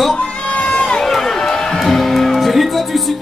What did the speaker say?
J'ai dit, toi tu.